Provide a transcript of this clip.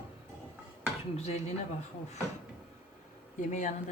Şunun güzelliğine bak. Of. Yemeği yanında.